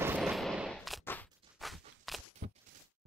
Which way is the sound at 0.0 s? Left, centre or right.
Centre.